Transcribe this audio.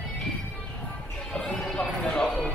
Og så kommer hinanden op.